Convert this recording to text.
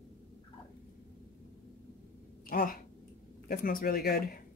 Oh, that smells really good.